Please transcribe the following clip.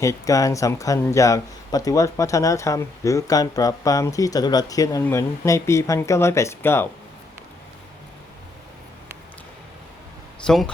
เหตุการณ์สำคัญอย่างปฏิวัติวัฒนธรรม หรือการปราบปรามที่จัตุรัสเทียนอันเหมินในปี 1989 สง